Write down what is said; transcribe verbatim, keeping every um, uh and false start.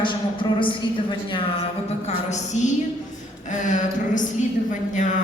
Кажемо про розслідування В П К Росії, е, про розслідування.